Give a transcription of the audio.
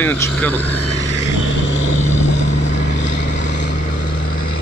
Иначе карот.